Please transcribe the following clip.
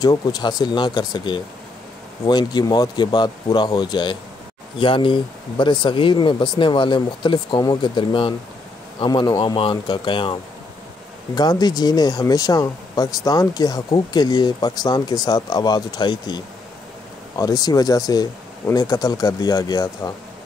जो कुछ हासिल ना कर सके वो इनकी मौत के बाद पूरा हो जाए, यानी बर्रे सग़ीर में बसने वाले मुख्तलिफ़ कौमों के दरमियान अमन व अमान का क़याम। गांधी जी ने हमेशा पाकिस्तान के हकूक़ के लिए पाकिस्तान के साथ आवाज़ उठाई थी और इसी वजह से उन्हें कत्ल कर दिया गया था।